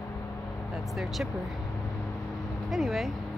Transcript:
That's their chipper. Anyway,